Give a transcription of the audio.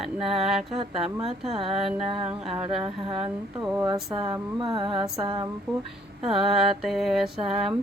anāgatamaddhānaṃ arahanto sammāsambuddhā, tesampi